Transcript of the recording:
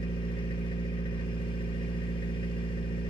(no speech)